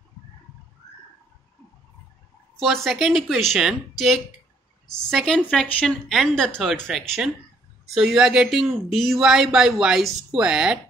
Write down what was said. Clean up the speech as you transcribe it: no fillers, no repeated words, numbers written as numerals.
For second equation, take second fraction and the third fraction. So you are getting dy by y square.